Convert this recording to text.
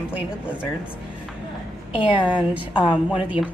Painted lizards. And one of the